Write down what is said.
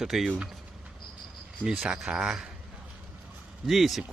สตีล มีสาขา 20